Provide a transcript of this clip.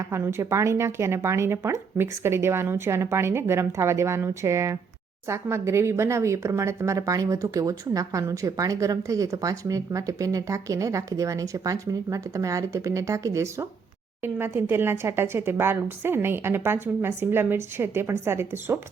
નાખવાનું છે. પાણી નાખી અને પાણીને પણ મિક્સ કરી દેવાનું છે અને પાણીને ગરમ થવા દેવાનું છે. શાકમાં ગ્રેવી બનાવી એ પ્રમાણે તમારે પાણી વધુ કે ઓછું નાખવાનું છે. પાણી ગરમ થઈ જાય તો 5 મિનિટ માટે પેનને ઢાંકીને રાખી દેવાની છે. 5 મિનિટ માટે તમે આ રીતે પેનને ઢાંકી દેશો, પેનમાંથી તેલના છાંટા છે તે બહાર ઉડશે નહીં અને 5 મિનિટમાં શિમલા મિર્ચ છે તે પણ સારી રીતે સોફ્ટ.